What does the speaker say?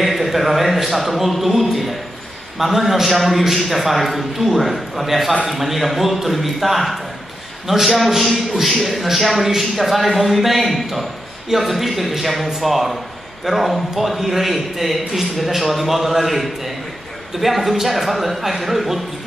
Per Ravenna è stato molto utile, ma noi non siamo riusciti a fare cultura, l'abbiamo fatta in maniera molto limitata, non siamo riusciti a fare movimento. Io capisco che siamo un forum, però un po' di rete, visto che adesso va di moda la rete, dobbiamo cominciare a farla anche noi molto di più.